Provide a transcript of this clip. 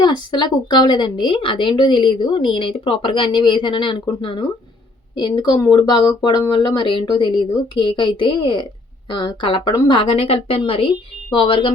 అస్సలు కుక్ అవ్వలేదండి. అదేంటో తెలియదు. నేనైతే ప్రాపర్గా అన్నీ వేసానని అనుకుంటున్నాను. ఎందుకో మూడ్ బాగోకపోవడం వల్ల మరేంటో తెలియదు. కేక్ అయితే కలపడం బాగానే కలిపాను, మరి ఓవర్గా.